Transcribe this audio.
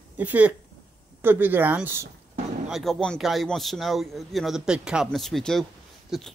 If you're good with your hands, I got one guy who wants to know, you know, the big cabinets we do, the